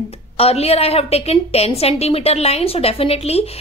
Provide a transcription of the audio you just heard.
Earlier I have taken 10 centimeter line, so definitely